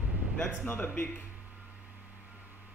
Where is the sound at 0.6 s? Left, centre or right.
Left.